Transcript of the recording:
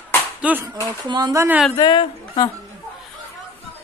Dur, kumanda nerede? Hah.